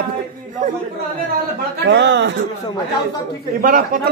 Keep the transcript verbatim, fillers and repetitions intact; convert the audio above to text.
हाँ, ई बड़ा पतला।